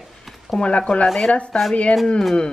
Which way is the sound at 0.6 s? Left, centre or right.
Left.